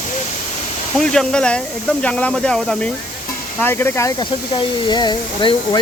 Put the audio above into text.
फुल जंगल आहे, एकदम जंगलामध्ये आहोत आम्ही. हा इकडे काय कशाची काही हे आहे.